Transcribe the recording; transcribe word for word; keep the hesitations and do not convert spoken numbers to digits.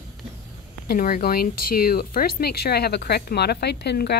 And we're going to first make sure I have a correct modified pen graph.